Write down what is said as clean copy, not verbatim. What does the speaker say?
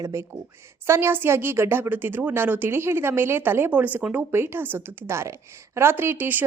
ಹೇಳಬೇಕು. ಸನ್ಯಾಸಿಯಾಗಿ ಗಡ್ಡ ಬಿಡುತ್ತಿದ್ರು. ನಾನು ತಿಳಿ ಹೇಳಿದ ಮೇಲೆ ತಲೆ ಬೋಳಿಸಿಕೊಂಡು ಪೇಟ ಸುತ್ತುತ್ತಿದ್ದಾರೆ. ರಾತ್ರಿ ಟಿ.